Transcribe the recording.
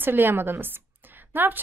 Hatırlayamadınız. Ne